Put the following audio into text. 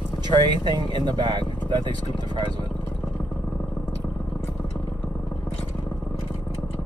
Tray thing in the bag that they scoop the fries with.